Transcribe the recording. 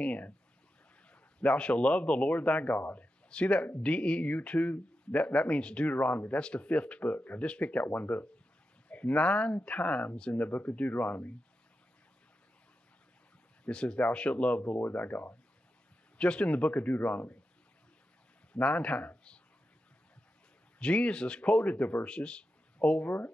Can. Thou shalt love the Lord thy God. See that DEU2? That means Deuteronomy. That's the fifth book. I just picked out one book. 9 times in the book of Deuteronomy, it says, thou shalt love the Lord thy God. Just in the book of Deuteronomy. 9 times. Jesus quoted the verses over